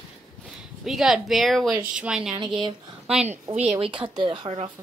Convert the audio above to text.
We got bear, which my nana gave. We cut the heart off of.